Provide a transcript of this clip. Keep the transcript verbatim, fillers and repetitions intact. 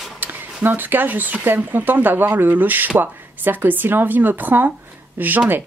Mais en tout cas, je suis quand même contente d'avoir le, le choix. C'est-à-dire que si l'envie me prend, j'en ai.